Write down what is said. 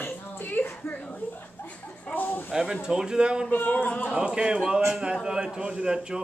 Do you really? I haven't told you that one before? Okay, well then I thought I told you that joke.